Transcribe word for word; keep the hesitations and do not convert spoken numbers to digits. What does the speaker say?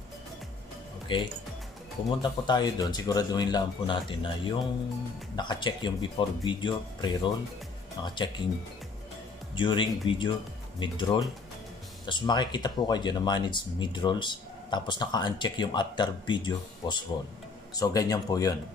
Okay? Pumunta po tayo doon. Siguraduhin lang po natin na yung naka-check yung before video pre-roll, naka-check yung during video mid-roll. Tapos makikita po kayo dyan na manage mid-rolls, tapos naka-uncheck yung after video post-roll. So ganyan po yun.